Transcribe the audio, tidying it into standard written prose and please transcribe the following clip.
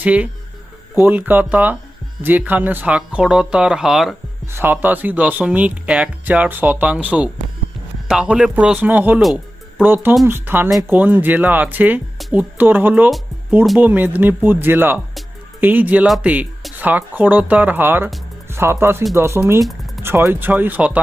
কলকাতা, যেখানে সাক্ষরতার হার 87.14%। তাহলে প্রশ্ন হলো, প্রথম স্থানে কোন জেলা আছে? উত্তর হলো পূর্ব মেদিনীপুর জেলা। এই জেলাতে সাক্ষরতার হার 87.66%।